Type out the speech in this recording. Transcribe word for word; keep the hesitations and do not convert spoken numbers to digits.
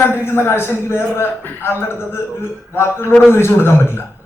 കണ്ടിരിക്കുന്ന കാഴ്ച എനിക്ക് വേറൊരു ആളുടെ അടുത്തത് ഒരു വാക്കുകളിലൂടെ വിവരിച്ചു കൊടുക്കാൻ പറ്റില്ല.